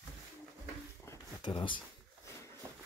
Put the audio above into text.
A teraz.